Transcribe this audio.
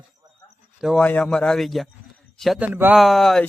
તો અહીંયા અમારે આવી ગયા ચેતનભાઈ.